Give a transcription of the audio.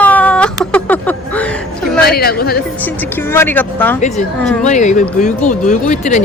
김말이라고 사줬어. 진짜 김말이 같다. 그지? 김말이가 이걸 물고 놀고 있더란.